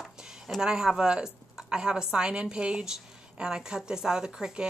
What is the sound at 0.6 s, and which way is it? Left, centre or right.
A woman's voice, centre.